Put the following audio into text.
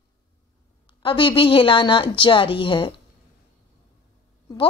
अभी भी हिलाना जारी है।